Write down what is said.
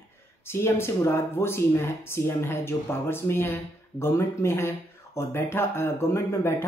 CM से मुराद वो CM है जो पावर्स में है, गवर्नमेंट में है और बैठा गवर्नमेंट में बैठा।